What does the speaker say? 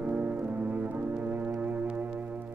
(no speech)